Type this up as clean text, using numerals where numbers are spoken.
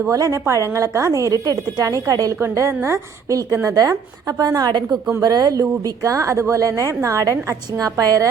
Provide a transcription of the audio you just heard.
അതുപോലെ തന്നെ പഴങ്ങളൊക്കെ നേരിട്ട് എടുത്തിട്ടാണ് ഈ കടയിൽ കൊണ്ട് ഒന്ന് വിൽക്കുന്നത്. അപ്പോൾ നാടൻ കുക്കുംബർ, ലൂബിക്ക, അതുപോലെ തന്നെ നാടൻ അച്ചിങ്ങാപ്പയർ,